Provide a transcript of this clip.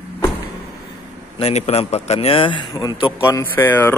Nah, ini penampakannya untuk Confero.